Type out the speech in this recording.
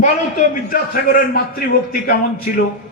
বলো তো বিদ্যাসাগরের মাতৃভক্তি কেমন ছিল?